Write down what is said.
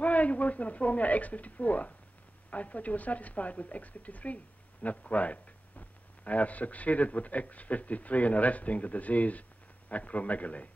Why are you working on Formula X54? I thought you were satisfied with X53. Not quite. I have succeeded with X53 in arresting the disease acromegaly.